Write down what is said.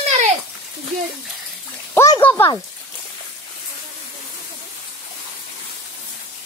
ওই গোপাল।